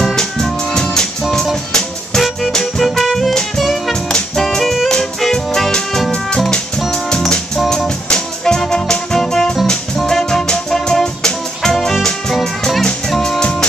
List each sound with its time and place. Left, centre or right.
0.0 s music: centre
3.9 s music: centre
6.9 s music: centre
13.4 s music: centre